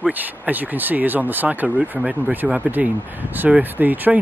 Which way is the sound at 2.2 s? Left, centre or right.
Centre.